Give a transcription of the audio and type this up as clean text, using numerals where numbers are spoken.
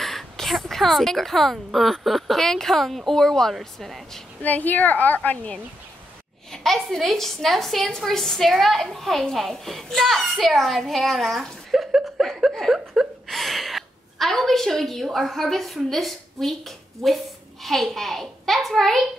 Kangkung. Kangkung or water spinach. And then here are our onion. S&H now stands for Sarah and Hey Hey, not Sarah and Hannah. I will be showing you our harvest from this week with Hey Hey. That's right.